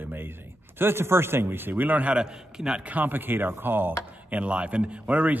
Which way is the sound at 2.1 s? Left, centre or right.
Centre.